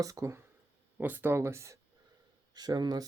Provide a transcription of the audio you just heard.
Осталось ще в нас.